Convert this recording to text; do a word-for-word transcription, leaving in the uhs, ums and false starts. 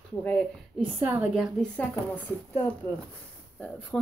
Pourrais... Et ça, regardez ça, comment c'est top. Euh, franchement.